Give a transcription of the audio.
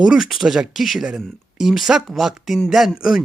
Oruç tutacak kişilerin imsak vaktinden önce.